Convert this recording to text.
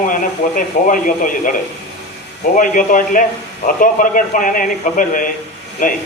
એને પોતે ખોવાઈ ગયો તો એ જડે. ખોવાઈ ગયો તો એટલે હતો પ્રગટ, પણ એને એની ખબર રહે નહીં.